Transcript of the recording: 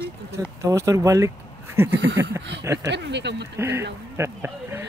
Tapos to balik. Kan hindi ka mataglaw.